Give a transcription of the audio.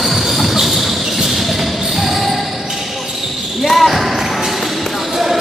Yeah.